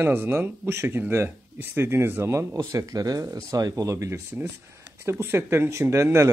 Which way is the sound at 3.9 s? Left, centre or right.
Right.